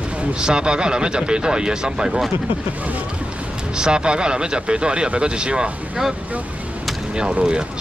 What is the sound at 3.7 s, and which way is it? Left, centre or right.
Speech, right.